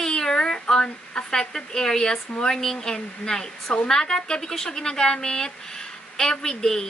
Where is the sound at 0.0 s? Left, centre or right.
Centre.